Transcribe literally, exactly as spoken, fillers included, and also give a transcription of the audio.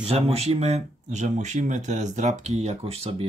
Że musimy, że musimy te zdrapki jakoś sobie.